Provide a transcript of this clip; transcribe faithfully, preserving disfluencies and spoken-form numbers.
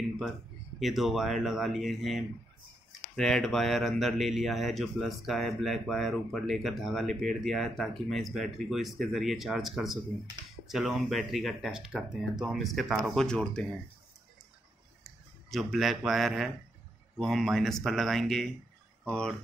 पर ये दो वायर लगा लिए हैं। रेड वायर अंदर ले लिया है जो प्लस का है, ब्लैक वायर ऊपर लेकर धागा लपेट दिया है ताकि मैं इस बैटरी को इसके ज़रिए चार्ज कर सकूं। चलो हम बैटरी का टेस्ट करते हैं। तो हम इसके तारों को जोड़ते हैं। जो ब्लैक वायर है वो हम माइनस पर लगाएंगे और।